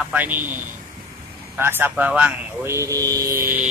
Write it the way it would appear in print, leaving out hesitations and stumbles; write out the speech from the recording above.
Apa ini? Rasa bawang. Wih.